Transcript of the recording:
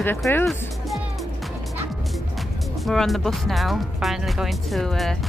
The cruise. We're on the bus now, finally going to